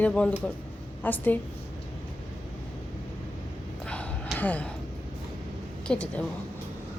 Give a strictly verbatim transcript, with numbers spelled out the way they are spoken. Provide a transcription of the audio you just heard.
বন্ধ কর, আস্তে। হ্যাঁ, কেটে দেবো।